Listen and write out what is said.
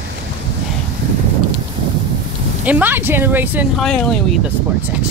In my generation, I only read the sports section.